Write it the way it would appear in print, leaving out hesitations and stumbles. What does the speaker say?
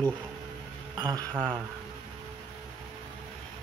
AH.